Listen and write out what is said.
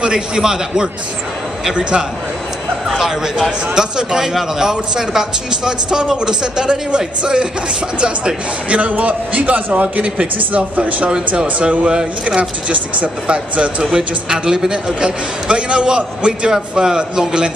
HDMI, that works every time. Sorry, Rich. That's okay. I would say in about 2 slides' time, I would have said that anyway. So that's fantastic. You know what? You guys are our guinea pigs. This is our first show and tell, so you're going to have to just accept the fact that we're just ad-libbing it, okay? But you know what? We do have longer lens.